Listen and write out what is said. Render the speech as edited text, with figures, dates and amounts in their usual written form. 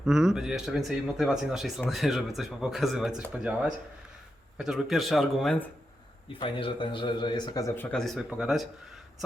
Będzie jeszcze więcej motywacji naszej strony, żeby coś pokazywać, coś podziałać. Chociażby pierwszy argument i fajnie, że jest okazja przy okazji sobie pogadać. Co